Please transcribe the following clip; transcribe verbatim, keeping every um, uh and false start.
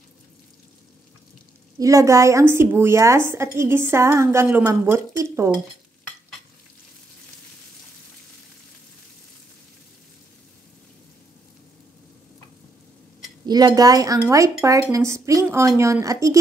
Ilagay ang sibuyas at igisa hanggang lumambot ito. Ilagay ang white part ng spring onion at igisa.